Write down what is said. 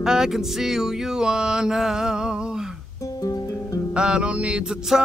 I can see who you are now. I don't need to talk.